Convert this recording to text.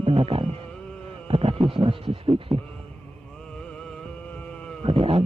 Να κάνεις. Θα καθίσεις να στη σπίτι. Χρειάζεται.